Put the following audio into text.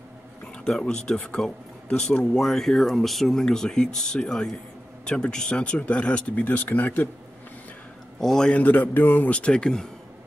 That was difficult. This little wire here, I'm assuming, is a heat temperature sensor. That has to be disconnected. All I ended up doing was taking